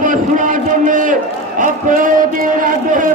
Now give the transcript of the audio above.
শোনার জন্য আপনারা অধীর আগ্রহে।